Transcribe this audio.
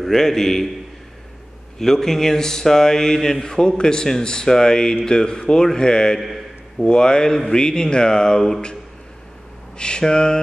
Ready. Looking inside and focus inside the forehead while breathing out.